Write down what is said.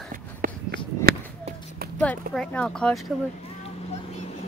But right now, car's coming.